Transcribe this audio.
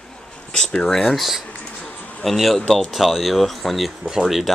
Experience, and they'll tell you before you